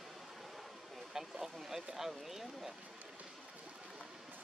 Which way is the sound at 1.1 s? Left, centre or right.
Centre.